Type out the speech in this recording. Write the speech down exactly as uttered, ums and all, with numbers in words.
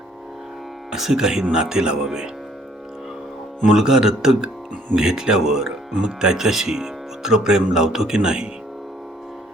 असे काही नाते लावावे. मुलगा दत्तक घेतल्यावर मग त्याच्याशी पुत्रप्रेम लावतो की नाही?